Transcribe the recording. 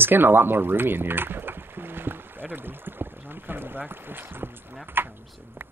It's getting a lot more roomy in here. Better be, because I'm coming back for some nap time soon.